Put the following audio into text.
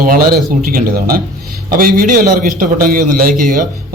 വളരെ സൂക്ഷിക്കേണ്ടതാണ്. അപ്പോൾ ഈ വീഡിയോ എല്ലാവർക്കും ഇഷ്ടപ്പെട്ടെങ്കിൽ ഒന്ന് ലൈക്ക് ചെയ്യുക.